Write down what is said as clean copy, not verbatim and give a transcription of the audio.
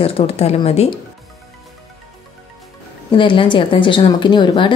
ചേർത്ത് കൊടുത്താലും മതി. ഇതെല്ലാം ചേർത്തതിന് ശേഷം നമുക്കിനി ഒരുപാട്